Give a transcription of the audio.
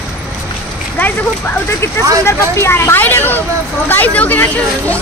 Guys देखो उधर कितना सुंदर पप्पी आ रहा है। भाई देखो गाइस देखो कितना।